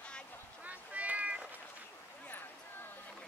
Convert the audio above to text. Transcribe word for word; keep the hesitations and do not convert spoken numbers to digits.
Come on, Claire.